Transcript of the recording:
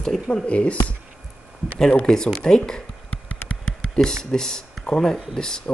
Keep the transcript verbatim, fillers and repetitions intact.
Statement is, and okay, so take this this connect this.